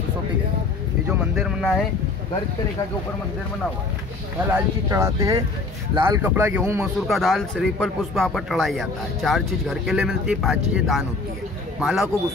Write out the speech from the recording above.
सौंपी गई है। ये जो मंदिर बना है, कर्क रेखा के ऊपर मंदिर बना हुआ है। यहाँ लाल चीज चढ़ाते हैं, लाल कपड़ा, गेहूँ, मसूर का दाल, श्रीफल, पुष्प यहाँ पर चढ़ाया जाता है। चार चीज घर के लिए मिलती है, पांच चीजें दान होती है। माला को।